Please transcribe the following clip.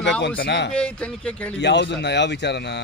ಬೇಕು ಅಂತನಾ? ಸಿಬಿಐ ತನಿಖೆ ಕೇಳಿ. ಯಾವ್ದನ್ನ, ಯಾವ ವಿಚಾರನ?